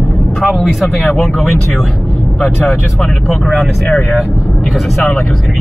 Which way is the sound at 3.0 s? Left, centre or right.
Centre.